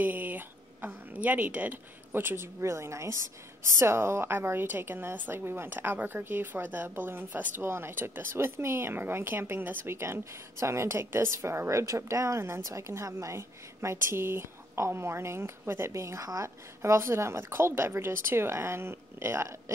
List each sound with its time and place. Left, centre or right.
0.0 s a woman's voice: right